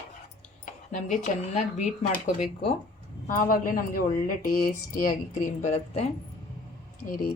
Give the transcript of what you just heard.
ನಮಗೆ ಚೆನ್ನಾಗಿ ಬೀಟ್ ಮಾಡ್ಕೋಬೇಕು. ಆವಾಗಲೇ ನಮಗೆ ಒಳ್ಳೆ ಟೇಸ್ಟಿಯಾಗಿ ಕ್ರೀಮ್ ಬರುತ್ತೆ ಈ ರೀತಿ.